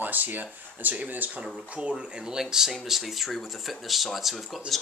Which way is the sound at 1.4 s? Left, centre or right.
Centre.